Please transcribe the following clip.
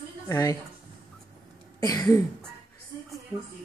Ay.